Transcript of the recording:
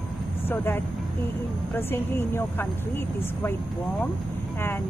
So that presently in your country it is quite warm and